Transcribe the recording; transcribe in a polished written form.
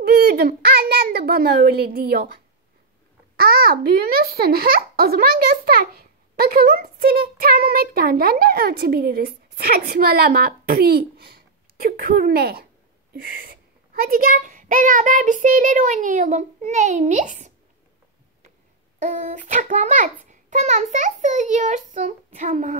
Büyüdüm. Annem de bana öyle diyor. Aa, büyümüşsün. Ha? O zaman göster. Bakalım seni termometreden ne ölçebiliriz? Saçmalama. Pi. Tükürme. Üf. Hadi gel beraber bir şeyler oynayalım. Neymiş? Saklambaç. Tamam, sen söylüyorsun. Tamam.